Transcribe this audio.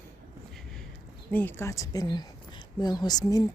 นี่ก็จะเป็น เมืองโฮจิมินห์